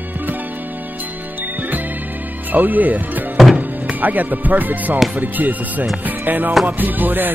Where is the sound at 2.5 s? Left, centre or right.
Right.